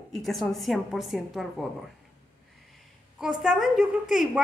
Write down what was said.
y que son 100% algodón. Costaban yo creo que igual.